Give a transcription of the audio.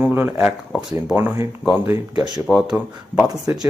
হল 1 অক্সিজেন বর্ণহীন, গন্ধহীন গ্যাসীয় পদার্থ, বাতাসের চেয়ে।